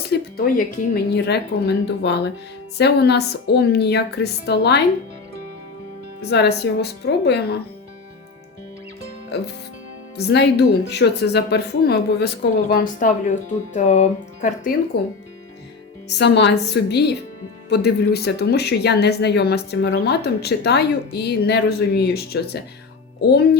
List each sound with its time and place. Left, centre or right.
0.1 s speech: left
6.3 s speech: left
10.2 s speech: left
16.0 s speech: left